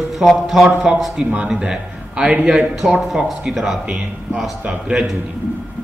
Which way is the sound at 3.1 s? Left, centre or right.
Centre.